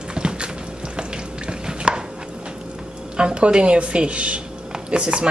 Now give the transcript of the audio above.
And put in your fish. This is my